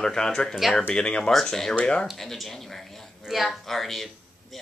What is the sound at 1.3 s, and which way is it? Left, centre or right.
Speech, centre.